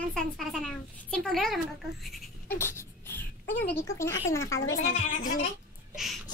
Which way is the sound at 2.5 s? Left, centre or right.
Centre.